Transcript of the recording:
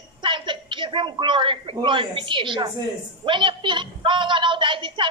time to give him glorification. Praises. When you're feeling down and out, that is the time.